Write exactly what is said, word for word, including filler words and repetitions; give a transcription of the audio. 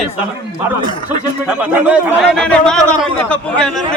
नाही, नाही, नाही, माझं खपून घेणार नाही.